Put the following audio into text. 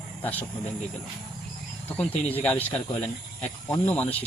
তার স্বপ্ন ভেঙে গেল। তখন তিনি নিজেকে আবিষ্কার করলেন এক অন্য মানুষ।